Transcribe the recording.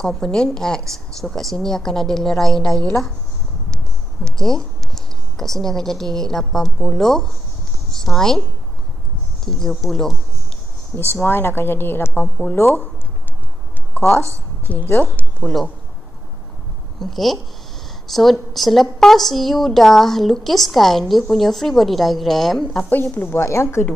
Komponen X. So kat sini akan ada leraian daya lah. Okey. Kat sini akan jadi 80 sin 30. This one akan jadi 80 cos 30. Okey. So selepas you dah lukiskan dia punya free body diagram, apa you perlu buat yang kedua?